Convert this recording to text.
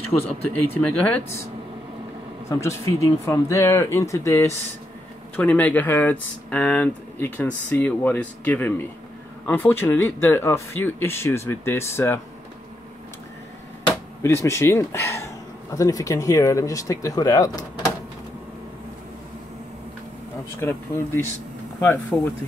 Which goes up to 80 megahertz. So I'm just feeding from there into this 20 megahertz, and you can see what it's giving me. Unfortunately, there are a few issues with this machine. I don't know if you can hear it. Let me just take the hood out. I'm just going to pull this quite forward to